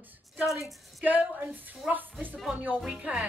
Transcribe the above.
Darling, go and thrust this upon your weekend.